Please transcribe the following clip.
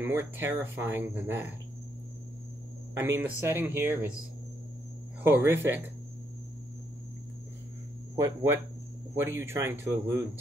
More terrifying than that. I mean, the setting here is horrific. What are you trying to allude